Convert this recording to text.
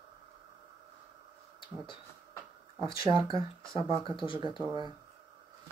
Вот. Овчарка, собака тоже готовая.